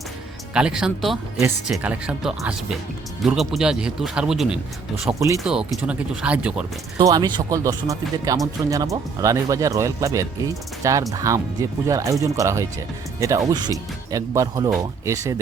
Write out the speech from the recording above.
Collection তো এসছে, collection তো আসবে। দুর্গাপূজা যেহেতু সার্বজনীন, তো সকলেই তো কিছু না কিছু সাহায্য করবে। তো আমি সকল দর্শনার্থীদেরকে আমন্ত্রণ জানাবো রানীর বাজার রয়্যাল ক্লাবের এই চার ধাম যে পূজার আয়োজন করা হয়েছে, এটা অবশ্যই একবার হলেও এসে।